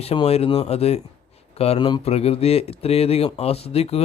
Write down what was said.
നിമിഷമായിരുന്നു അത്. കാരണം പ്രകൃതിയെ ഇത്രയധികം ആസ്വദിക്കുക.